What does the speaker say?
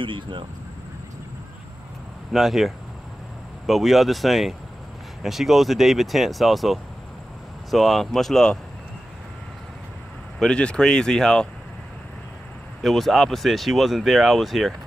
Duties now. Not here. But we are the same. And she goes to David Tentz also. So much love. But it's just crazy how it was opposite. She wasn't there, I was here.